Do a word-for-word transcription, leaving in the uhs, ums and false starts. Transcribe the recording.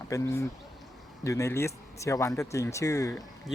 เป็น อยู่ใน list tier one ก็จริงชื่อ